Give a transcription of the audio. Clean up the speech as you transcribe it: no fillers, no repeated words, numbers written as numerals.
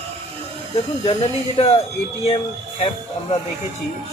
দেখুন, জেনারেলি যেটা ATM theft আমরা দেখেছি।